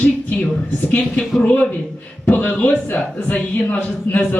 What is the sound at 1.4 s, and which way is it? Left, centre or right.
A man's voice, left.